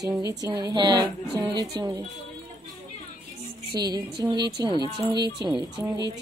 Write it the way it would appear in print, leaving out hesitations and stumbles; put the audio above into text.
চিংড়ি চিংড়ি, হ্যাঁ চিংড়ি চিংড়ি চিংড়ি চিংড়ি চিংড়ি চিংড়ি চিংড়ি চিংড়ি।